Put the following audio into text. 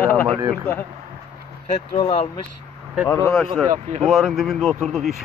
Selamünaleyküm. Burada petrol almış. Petrolculuk Arkadaşlar yapıyor. Duvarın dibinde oturduk, iş.